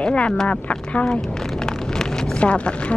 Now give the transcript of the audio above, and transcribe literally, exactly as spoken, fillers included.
Để làm pad thai, xào pad thai.